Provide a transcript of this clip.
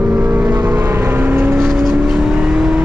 (no speech)